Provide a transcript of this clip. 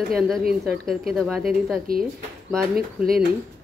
के अंदर भी इंसर्ट करके दबा दे रही हूँ ताकि ये बाद में खुले नहीं।